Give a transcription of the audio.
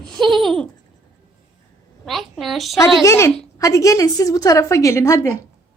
Bak Hadi gelin. Hadi gelin, siz bu tarafa gelin hadi.